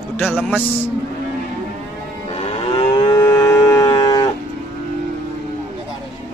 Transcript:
Udah lemes.